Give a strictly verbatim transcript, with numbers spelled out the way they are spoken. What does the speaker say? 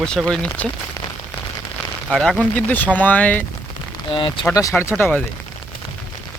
পরিষ্কার করে নিচ্ছে। আর এখন কিন্তু সময় ছটা সাড়ে ছটা বাজে।